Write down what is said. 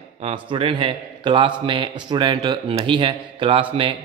Student है, class में student नहीं है, क्लास में।